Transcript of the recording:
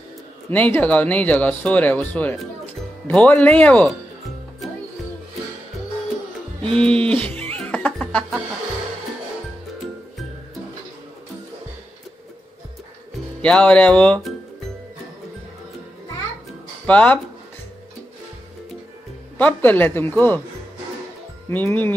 नहीं जगाओ, नहीं जगाओ, सो रहा है वो, सो रहा है। ढोल नहीं है वो। ई। क्या हो रहा है वो? पप पप कर ले तुमको। मिमी।